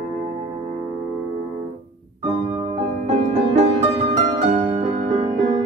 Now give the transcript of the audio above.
(no speech)